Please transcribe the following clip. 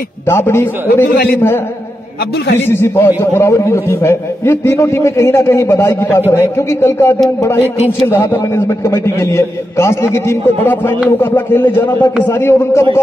डाबड़ी और एक टीम है अब्दुल बीसीसी जो बोरावड़ की जो टीम है, ये तीनों टीमें कहीं ना कहीं बधाई की पात्र है, क्योंकि कल का दिन बड़ा ही क्रूशियल रहा था मैनेजमेंट कमेटी के लिए। कासली की टीम को बड़ा फाइनल मुकाबला खेलने जाना था किसारी और उनका मुकाबला।